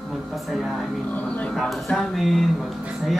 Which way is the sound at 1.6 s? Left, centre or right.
Centre.